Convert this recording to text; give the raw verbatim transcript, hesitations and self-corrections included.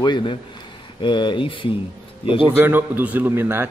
Né? É, enfim. E o governo gente... dos Illuminati.